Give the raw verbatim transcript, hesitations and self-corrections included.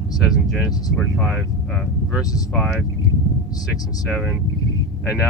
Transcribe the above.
It says in Genesis forty-five, uh, verses five, six, and seven, and now